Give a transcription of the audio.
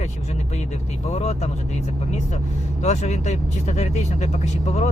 Чи вже не поїде в той поворот, там вже дивіться по місту. Тому що він той чисто теоретично той показчик повороту.